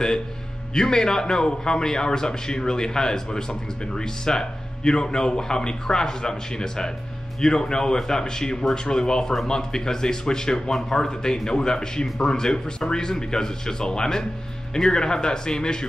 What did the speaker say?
It, you may not know how many hours that machine really has, whether something's been reset. You don't know how many crashes that machine has had. You don't know if that machine works really well for a month because they switched out one part that they know that machine burns out for some reason because it's just a lemon. And you're going to have that same issue.